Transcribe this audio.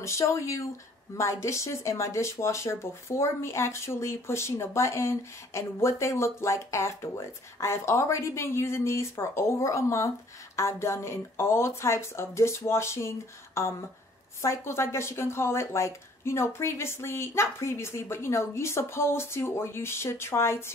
Show you my dishes and my dishwasher before me actually pushing the button and what they look like afterwards. I have already been using these for over a month. I've done it in all types of dishwashing cycles, I guess you can call it. Like, you know, previously, not previously, but you know, you're supposed to or you should try